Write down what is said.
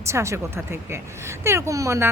ইচ্ছা আসে কোথা থেকে? তো এরকম।